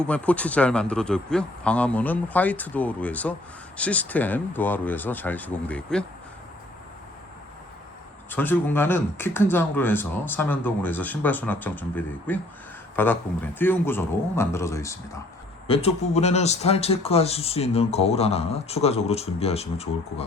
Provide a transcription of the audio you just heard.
부분에 포치 잘 만들어져 있고요. 방화문은 화이트 도어로 해서 시스템 도어로 해서 잘 시공되어 있고요. 전실 공간은 키 큰 장으로 해서 삼연동으로 해서 신발 수납장 준비되어 있고요. 바닥 부분에 띄운 구조로 만들어져 있습니다. 왼쪽 부분에는 스타일 체크하실 수 있는 거울 하나 추가적으로 준비하시면 좋을 것 같고요.